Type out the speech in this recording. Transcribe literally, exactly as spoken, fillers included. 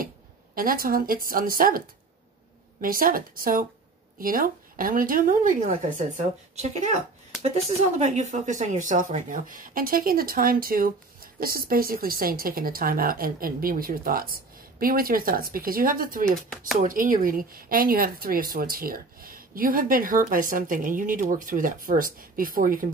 And that's on, it's on the seventh, May seventh. So, you know, and I'm gonna do a moon reading, like I said, so check it out. But this is all about you focusing on yourself right now and taking the time to, this is basically saying taking the time out and, and being with your thoughts. Be with your thoughts, because you have the Three of Swords in your reading and you have the Three of Swords here. You have been hurt by something and you need to work through that first before you can